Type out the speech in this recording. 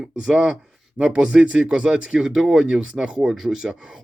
На позиції козацьких дронів знаходжуся.